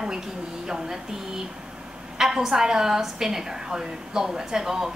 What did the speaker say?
會建議用一啲 apple cider vinegar 去撈嘅，即係嗰個。